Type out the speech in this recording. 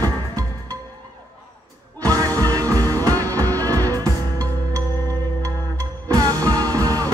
Why can't you?